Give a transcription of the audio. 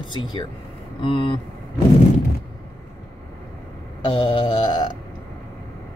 Let's see here.